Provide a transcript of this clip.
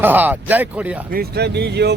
હા, જય ખોડિયાર. મિસ્ટર બી જેવો.